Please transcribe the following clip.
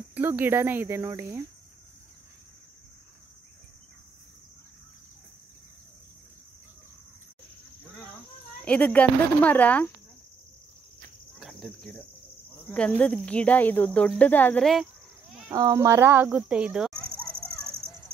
ಸುತ್ತಲೂ ಗಿಡನೇ ಇದೆ ನೋಡಿ. ಇದು ಗಂಧದ ಮರ, ಗಂಧದ ಗಿಡ ಇದು ದೊಡ್ಡದಾದ್ರೆ ಮರ ಆಗುತ್ತೆ ಇದು.